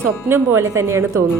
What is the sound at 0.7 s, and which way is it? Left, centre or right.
Speech, right.